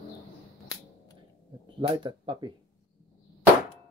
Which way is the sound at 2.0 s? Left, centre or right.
Centre.